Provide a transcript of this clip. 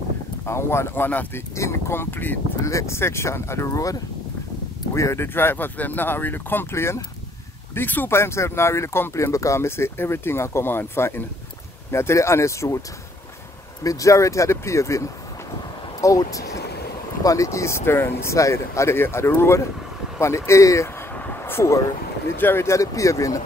And one of the incomplete section of the road where the drivers them not really complain. Big Super himself not really complain because I say everything I come on fine. Me I tell you honest truth, majority of the paving out on the eastern side of the road, on the A4, majority of the paving.